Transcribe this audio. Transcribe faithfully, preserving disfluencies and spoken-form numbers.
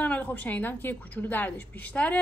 ولی خب شنیدم که یه کوچولو دردش بیشتره.